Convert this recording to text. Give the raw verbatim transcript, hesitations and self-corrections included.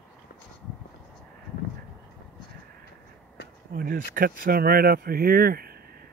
We'll just cut some right off of here.